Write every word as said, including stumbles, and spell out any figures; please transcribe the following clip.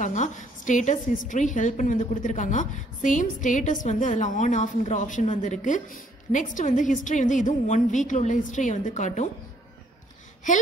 Status, history, ஹெல்ப்னு வந்து கொடுத்துருக்காங்க. Same status வந்து அதில் ஆன் ஆஃப்ங்கிற ஆப்ஷன் வந்து இருக்குது. நெக்ஸ்ட் வந்து ஹிஸ்ட்ரி வந்து இதுவும் ஒன் வீக்கில் உள்ள ஹிஸ்ட்ரியை வந்து காட்டும்.